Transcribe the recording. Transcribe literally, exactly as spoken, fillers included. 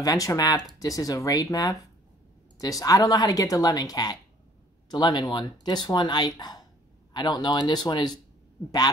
Adventure map. This is a raid map. This, I don't know how to get the lemon cat. The lemon one. This one, I, I don't know. And this one is battle.